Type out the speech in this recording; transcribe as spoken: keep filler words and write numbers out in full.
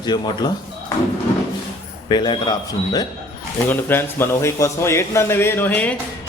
Jio మార్ట్లో pay later option ఉంది. ఇదిగోండి friends, మన నోహి కోసం. ఏంటి నన్నవి నోహి?